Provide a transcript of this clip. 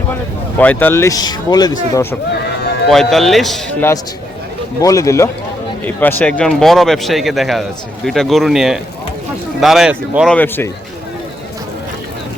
45 বলে দিছে দর্শক, 45 লাস্ট বলে দিল। এই পাশে একজন বড় ব্যবসায়ীকে দেখা যাচ্ছে, দুইটা গরু নিয়ে দাঁড়ায় আছে, বড় ব্যবসায়ী।